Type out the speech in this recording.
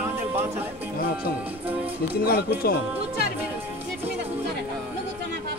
వస్తుంది. నితిన్ గారు కూర్చోమను. కూర్చోరు మీరు, చెట్టు మీద కూర్చోరట. నువ్వు కూర్చోమా.